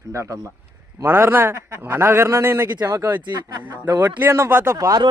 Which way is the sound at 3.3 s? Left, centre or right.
Right.